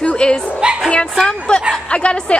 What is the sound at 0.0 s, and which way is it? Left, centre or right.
Bow-wow, centre.